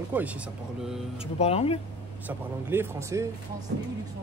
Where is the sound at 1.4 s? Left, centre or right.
Left.